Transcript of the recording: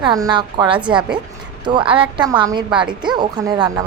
রান্না করা যাবে। তো আর একটা মামির বাড়িতে ওখানে রান্না।